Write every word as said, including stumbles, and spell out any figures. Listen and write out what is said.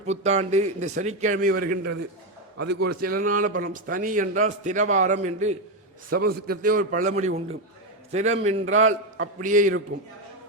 புத்தாண்டு இந்த சனிக்கிழமை வருகின்றது. அதுக்கு ஒரு சிலனான பலன். ஸ்தனி என்றால் ஸ்திரவாரம் என்று சமஸ்கிருதத்தில் ஒரு பழமொழி உண்டு. ஸ்திரம் என்றால் அப்படியே இருக்கும்.